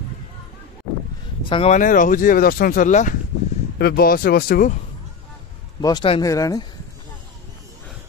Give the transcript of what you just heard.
ସାଙ୍ଗମାନେ, ରହୁଛି। ଏବେ ଦର୍ଶନ ସରିଲା, ଏବେ ବସ୍ରେ ବସିବୁ। ବସ୍ ଟାଇମ୍ ହେଇଗଲାଣି।